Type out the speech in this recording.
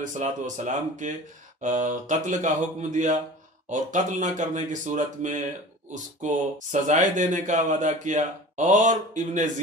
वसलाम के कत्ल का हुक्म दिया और कत्ल न करने की सूरत में उसको सजाएं देने का वादा किया। और इब्न।